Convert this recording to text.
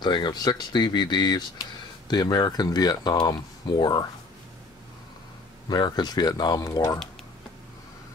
Thing of 6 DVDs, the American Vietnam War. America's Vietnam War.